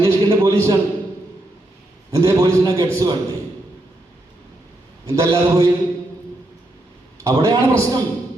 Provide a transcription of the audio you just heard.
അന്വേഷിക്കേണ്ട പോലീസാണ്. എന്തേ പോലീസിനെ ഗട്സ് വേണ്ടേ? എന്തല്ലാതെ പോയി? അവിടെയാണ് പ്രശ്നം.